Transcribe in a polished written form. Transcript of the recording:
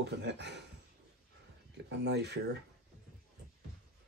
Open it. Get my knife here.